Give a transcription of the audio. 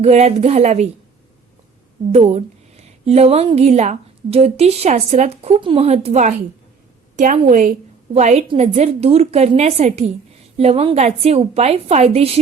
गळ्यात घालावे. 2. लवंगीला ज्योतिषशास्त्रात खूप महत्त्व आहे. त्यामुळे वाईट नजर दूर करण्यासाठी लवंगाचे उपाय फायदेशीर.